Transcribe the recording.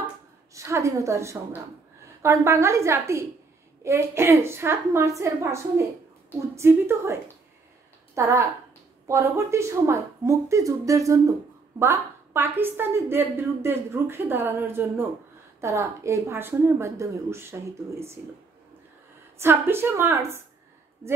স্বাধীনতার সংগ্রাম। কারণ বাঙালি জাতি এই 7 মার্চের ভাষণে উজ্জীবিত হয়ে তারা পরবর্তী সময় মুক্তিযুদ্ধের জন্য বা পাকিস্তানিদের বিরুদ্ধে রুখে দাঁড়ানোর জন্য তারা এই ভাষণের মাধ্যমে উৎসাহিত হয়েছিল। 26শে মার্চ।